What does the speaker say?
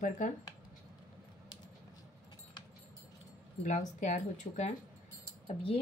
ऊपर का ब्लाउज तैयार हो चुका है। अब ये।